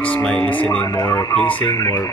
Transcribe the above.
My listening more pleasing, more.